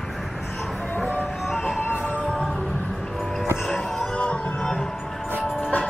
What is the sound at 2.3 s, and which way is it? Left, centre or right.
Music, centre.